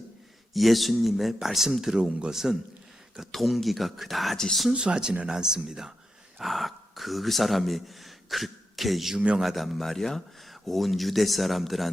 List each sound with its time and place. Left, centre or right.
0.5 s speech: centre
2.0 s speech: right
2.3 s speech: centre
4.4 s speech: centre
4.7 s speech: right
6.4 s speech: centre